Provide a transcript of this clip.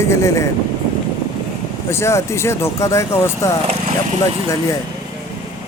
गेलेले आहेत. अशा अतिशय धोकादायक अवस्था या पुलाची झाली आहे.